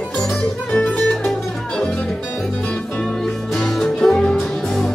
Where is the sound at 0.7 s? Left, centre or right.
Centre.